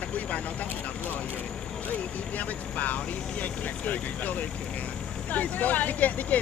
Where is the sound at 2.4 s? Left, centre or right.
Left.